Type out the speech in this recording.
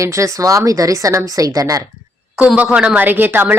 நின்று சுவாமி தரிசனம் செய்தனர். கும்பகோணம் அருகே தமிழ்.